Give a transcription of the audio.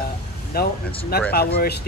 No, not power.